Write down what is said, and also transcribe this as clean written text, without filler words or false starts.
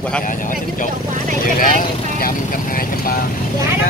Dạ, nhỏ 90, nhiều giá 100, 120, 130.